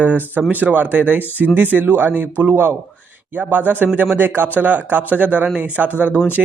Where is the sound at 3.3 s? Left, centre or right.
Right.